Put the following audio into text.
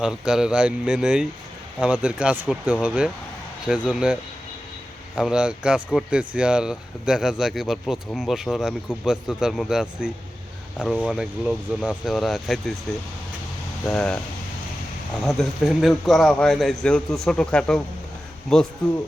সরকারের আইন মেনেই আমাদের কাজ করতে হবে, সেজন্য আমরা কাজ করতেছি। আর দেখা যাক, এবার প্রথম বছর আমি খুব ব্যস্ততার মধ্যে আছি, আরও অনেক লোকজন আছে, ওরা খাইতেছে। তা আমাদের প্যান্ডেল করা হয় নাই, যেহেতু ছোটোখাটো বস্তু।